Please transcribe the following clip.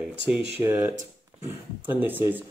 T-shirt, and this is